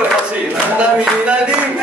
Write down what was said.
같이.